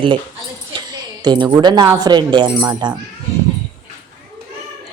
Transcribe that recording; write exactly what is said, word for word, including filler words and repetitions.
తను కూడా నా ఫ్రెండే అనమాట.